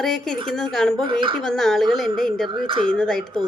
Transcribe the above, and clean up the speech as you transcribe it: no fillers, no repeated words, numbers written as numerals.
ഇരിക്കുന്നത് കാണുമ്പോൾ വീട്ടിൽ വന്ന ആളുകൾ എന്റെ ഇന്റർവ്യൂ ചെയ്യുന്നതായിട്ട് തോന്നുന്നു.